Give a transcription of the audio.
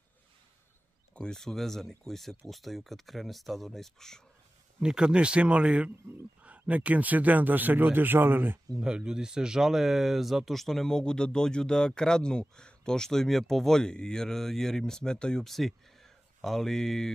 Koji su vezani, koji se pustaju kad krene stado na ispašu. Nikad niste imali neki incident da se ljudi žalili? Ne, ljudi se žale zato što ne mogu da dođu da kradnu to što im je po volji, jer im smetaju psi. Ali